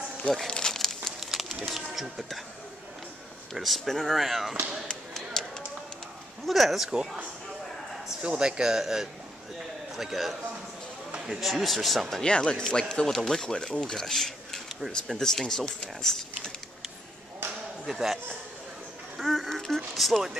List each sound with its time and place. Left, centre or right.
0.5 s a sound: centre
1.2 s speech: centre
3.5 s speech: centre
5.4 s run: centre
6.4 s speech: centre
8.1 s a man's voice: centre
11.1 s a sound: centre
11.3 s speech: centre
12.2 s speech: centre
17.8 s speech: centre
19.1 s duck: centre
19.6 s speech: centre